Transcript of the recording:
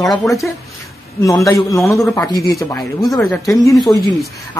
ধরা পড়েছে, ননদ ওকে পাঠিয়ে দিয়েছে বাইরে, বুঝতে পেরেছে? সেম জিনিস ওই জিনিস।